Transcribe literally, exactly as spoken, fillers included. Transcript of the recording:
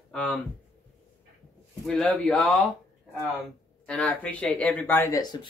Um, we love you all, um, and I appreciate everybody that subscribes.